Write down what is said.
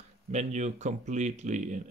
Menu completely in